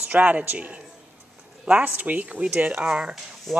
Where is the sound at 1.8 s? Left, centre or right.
Right.